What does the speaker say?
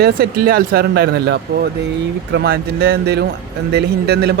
സെറ്റിൽ അൽസാർ ഉണ്ടായിരുന്നല്ലോ. അപ്പോൾ ഈ വിക്രമാദിത്യന്റെ എന്തെങ്കിലും ഹിന്റ് എന്തെങ്കിലും.